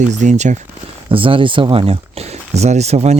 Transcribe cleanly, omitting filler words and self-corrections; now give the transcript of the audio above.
Tych zdjęciach zarysowania. Zarysowania.